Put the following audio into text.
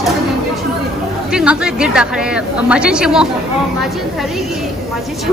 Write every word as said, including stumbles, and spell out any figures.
དེ ང ཚོ འདིར ད ག རེ མ བྱན ཆེན མོ། 어, 마진 다리기 마진.